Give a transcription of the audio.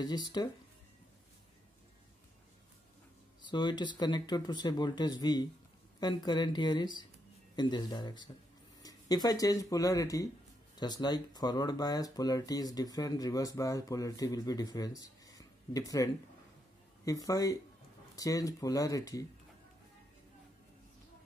Resistor. So it is connected to say voltage V, and current here is in this direction. If I change polarity, just like forward bias polarity is different, reverse bias polarity will be different. If I change polarity,